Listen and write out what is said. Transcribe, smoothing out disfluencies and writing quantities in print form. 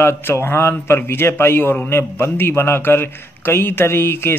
चौहान पर विजय पाई और उन्हें बंदी बनाकर कई तरीके।